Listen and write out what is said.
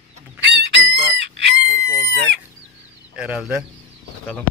Bu küçük kız da buruk olacak herhalde. Bakalım.